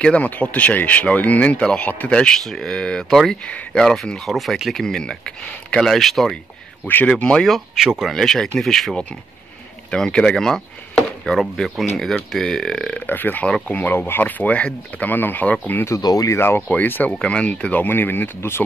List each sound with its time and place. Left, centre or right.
0.0 s speech: centre
7.3 s speech: centre
8.2 s speech: centre
13.0 s speech: left
13.9 s speech: left
16.0 s speech: left
16.3 s speech: left
17.2 s speech: centre; by 18.6 s left